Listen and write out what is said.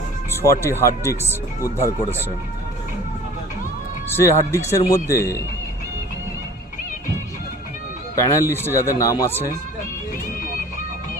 6টি hard disk উদ্ধার করেছে। সেই হার্ড ডিস্কের মধ্যে প্যানেল লিস্টে যাদের নাম আছে।